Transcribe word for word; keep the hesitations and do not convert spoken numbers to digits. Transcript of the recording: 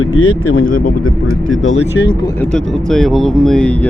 Gate, мені треба буде пройти далеченько. Оце, оцей головний.